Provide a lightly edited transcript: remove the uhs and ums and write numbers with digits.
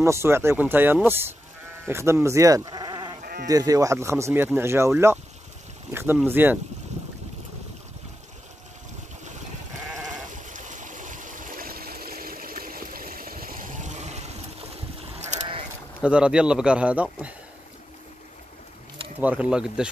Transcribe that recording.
النص ويعطيوك نتايا النص، يخدم مزيان. دير فيه واحد 500 نعجة ولا يخدم مزيان. هذا راه ديال البقر هذا، تبارك الله قداش.